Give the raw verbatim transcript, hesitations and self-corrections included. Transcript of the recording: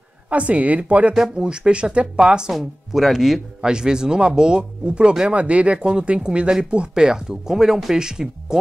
Assim, ele pode até, os peixes até passam por ali, às vezes numa boa. O problema dele é quando tem comida ali por perto. Como ele é um peixe que